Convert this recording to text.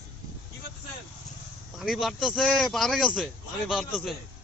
কি করতেছেন? পানি বাড়তেছে, পারে গেছে, পানি বাড়তেছে।